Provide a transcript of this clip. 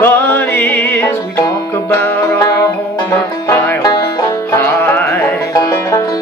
Buddies, we talk about our homework pile high.